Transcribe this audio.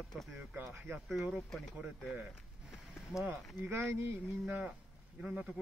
ったというか、やっとヨーロッパに来れて、まあ意外にみんないろんなところ。